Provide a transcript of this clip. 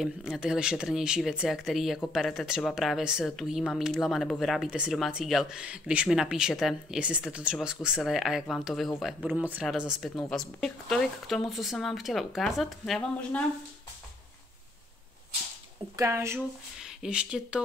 Tyhle šetrnější věci, a který jako perete třeba právě s tuhýma mýdlama nebo vyrábíte si domácí gel, když mi napíšete, jestli jste to třeba zkusili a jak vám to vyhovuje. Budu moc ráda za zpětnou vazbu. Tolik k tomu, co jsem vám chtěla ukázat. Já vám možná ukážu ještě to.